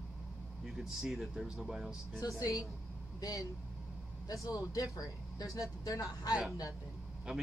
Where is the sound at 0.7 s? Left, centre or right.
Centre.